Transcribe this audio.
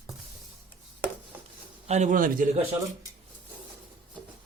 Aynı burada bir delik açalım.